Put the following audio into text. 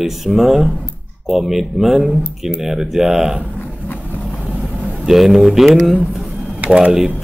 Komitmen, kinerja. Jainuddin, kualitas.